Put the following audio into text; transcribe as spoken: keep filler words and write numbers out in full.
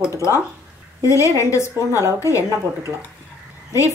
போட்டுக்கலாம். இதுலேயே ரெண்டு ஸ்பூன் அளவுக்கு எண்ணெய் போட்டுக்கலாம். ரீ.